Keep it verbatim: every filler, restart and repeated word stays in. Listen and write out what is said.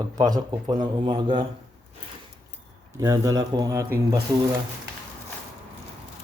Pagpasok ko po ng umaga, dinadala ko ang aking basura.